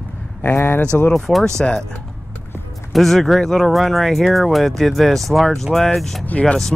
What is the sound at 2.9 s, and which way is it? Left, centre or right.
Speech, centre.